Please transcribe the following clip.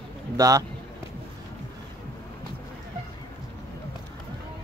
Да.